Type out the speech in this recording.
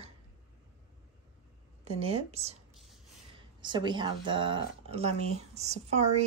The nibs. So we have the Lamy Safari.